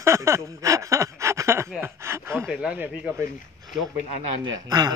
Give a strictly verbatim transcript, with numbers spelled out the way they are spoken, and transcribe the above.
เป็นซุ้มแค่ เนี่ยพอเสร็จแล้วเนี่ยพี่ก็เป็นยกเป็นอันๆเนี่ย อ่า